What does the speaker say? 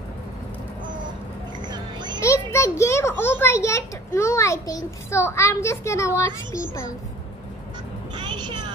Is the game over yet? No, I think so. I'm just gonna watch people.